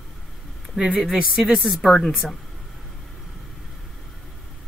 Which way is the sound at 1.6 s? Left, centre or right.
Centre.